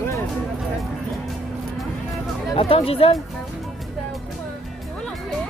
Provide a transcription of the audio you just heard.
Attends, Gisèle.